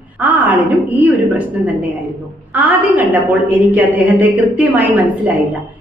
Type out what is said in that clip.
ആ ആളിനും ഈ ഒരു പ്രശ്നം തന്നെയായിരുന്നു. ആദ്യം കണ്ടപ്പോൾ എനിക്ക് അദ്ദേഹത്തെ കൃത്യമായി മനസ്സിലായില്ല.